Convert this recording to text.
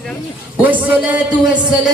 Wassalatu wassalamu.